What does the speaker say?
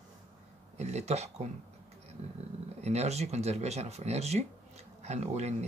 اللي تحكم energy، conservation of energy. هنقول ان.